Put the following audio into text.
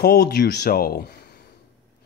Told you so.